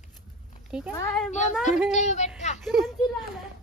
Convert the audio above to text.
ठीक है।